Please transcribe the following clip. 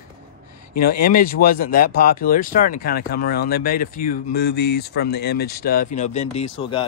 You know, Image wasn't that popular. It's starting to kind of come around. They made a few movies from the Image stuff. You know, Vin Diesel got